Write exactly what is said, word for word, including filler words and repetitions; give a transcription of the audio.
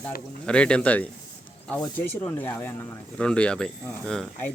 Rate ఎంత అది? అవి వచ్చేసి రెండు యాభై అన్న మనకి. రెండు యాభై. ఆ. ఐదు.